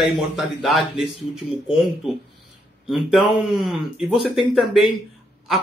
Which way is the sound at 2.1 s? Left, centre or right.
Centre.